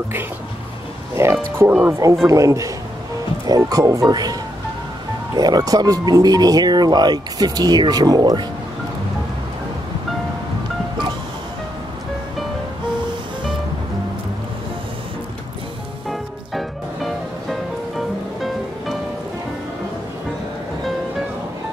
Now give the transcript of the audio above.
At the corner of Overland and Culver. And our club has been meeting here like 50 years or more.